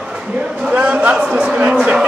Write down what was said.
Yeah, that's disconnected.